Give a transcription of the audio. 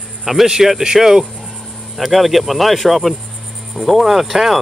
I miss you at the show. I got to get my knife sharpened. I'm going out of town.